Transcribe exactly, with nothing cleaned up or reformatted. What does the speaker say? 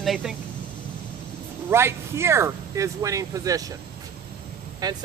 They think right here is winning position. And so